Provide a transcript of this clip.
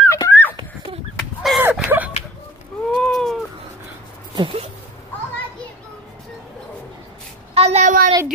All I wanna do.